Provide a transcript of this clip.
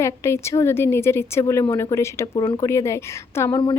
একটা ইচ্ছেও যদি নিজের ইচ্ছে বলে মনে করে সেটা পূরণ করিয়ে দেয়, তো আমার মনে